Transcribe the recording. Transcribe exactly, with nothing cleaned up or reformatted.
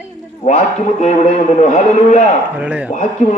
వాక్యము దేవుడై ఉండెను. హల్లెలూయా. హల్లెలూయా. వాక్యము.